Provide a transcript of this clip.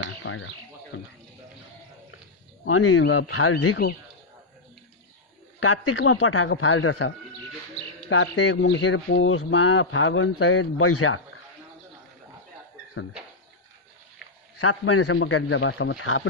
अनि फाइल झिको, कार्तिकमा पठाएको फाइल रहेछ। कार्तिक, मङ्सिर, पुस, माघ, फागुन, चैत, वैशाख, 7 महिनासम्म के वास्तवमा थाहा पनि।